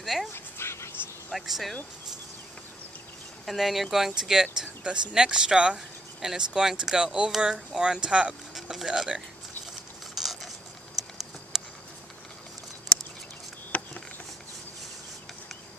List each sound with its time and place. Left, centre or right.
0.0 s dog: centre
0.3 s dog: left
1.3 s speech: centre
3.4 s speech: centre
8.5 s speech: centre
10.1 s a sound: centre
13.7 s a sound: left